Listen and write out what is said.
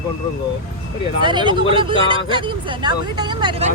கொண்டிருங்கோ. சரியா? நாங்கள் உங்களுக்காக தெரியும் சார், நான் வீட்டையும் வருவேன்.